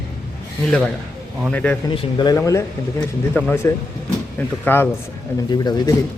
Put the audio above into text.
মিলে থাকা। এখন এটা ফিনিশিং দিলাইলাম হইলে, কিন্তু ফিনিশিং দিতাম না হয়েছে, কিন্তু কাজ আছে। আমি ডিবিটা দিয়ে দেখি।